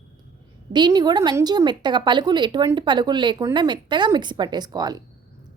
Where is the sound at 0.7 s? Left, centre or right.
Centre.